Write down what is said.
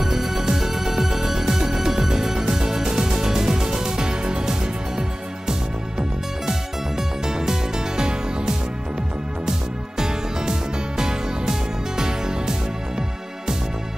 (no speech)